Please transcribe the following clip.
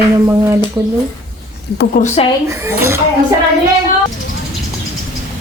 Ng mga likod, oh. Kukurseng. Ang sarap nila.